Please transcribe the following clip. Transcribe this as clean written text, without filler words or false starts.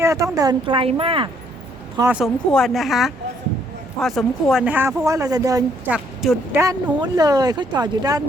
เราต้องเดินไกลมาก พอสมควรนะคะ พอสมควรนะคะ เพราะว่าเราจะเดินจากจุดด้านนู้นเลยเขาจอดอยู่ด้าน